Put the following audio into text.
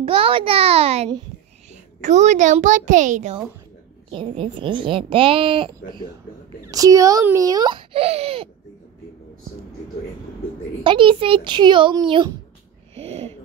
Golden. Golden potato. Get that. Trio meal. What do you say, trio meal?